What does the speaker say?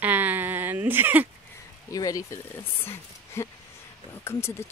And you ready for this? Welcome to the